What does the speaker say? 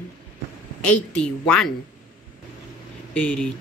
81. 80.